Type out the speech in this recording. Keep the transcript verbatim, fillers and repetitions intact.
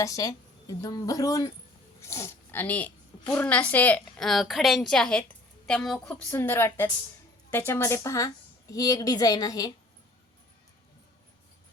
असे एकदम भरून आणि पूर्ण असे अ, खड्यांचे आहेत, त्यामुळं खूप सुंदर वाटतात. त्याच्यामध्ये पहा, ही एक डिझाईन आहे.